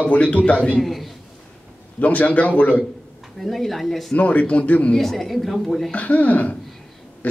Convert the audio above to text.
Volé toute ta vie. Donc c'est un grand voleur. Maintenant, il a laissé. Non, répondez-moi. Oui, c'est un grand voleur. Ah.